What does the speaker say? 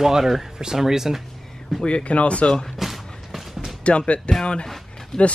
Water for some reason. We can also dump it down this